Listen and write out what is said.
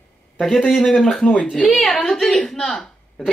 Так это ей, наверное, хной делают. Лера, ну ты хна. Это